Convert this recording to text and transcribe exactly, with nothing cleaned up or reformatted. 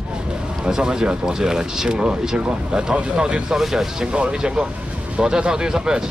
来上面一个大只来一千块，一千块，来头透抽上面一个一千块，一千块，大只透抽上面。